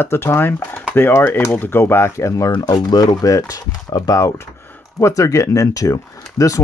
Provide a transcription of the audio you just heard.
At the time, they are able to go back and learn a little bit about what they're getting into. This